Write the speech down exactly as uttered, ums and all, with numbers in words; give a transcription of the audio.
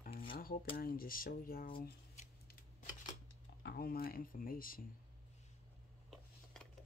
Uh, I hope I ain't just show y'all all my information.